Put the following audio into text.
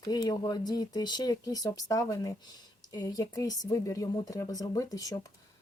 Його діти, ще якісь обставини, якийсь вибір йому треба зробити, щоб.